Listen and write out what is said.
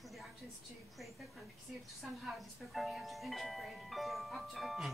For the artist to create background, because you have to somehow this background you have to integrate with your object.